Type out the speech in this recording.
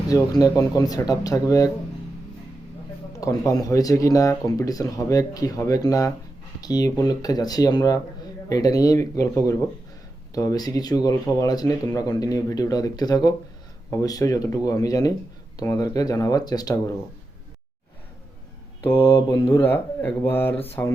যে ওখানে কোন কোন সেট আপ থাকবে, কনফার্ম হয়েছে কি না, কম্পিটিশান হবে কি হবে না, কী উপলক্ষে যাচ্ছি আমরা, এটা নিয়েই গল্প করব। তো বেশি কিছু গল্প বাড়াচ্ছি না, তোমরা কন্টিনিউ ভিডিওটা দেখতে থাকো। অবশ্যই যতটুকু আমি জানি তোমাদেরকে জানাবার চেষ্টা করব। তো বন্ধুরা, একবার সাউন্ড।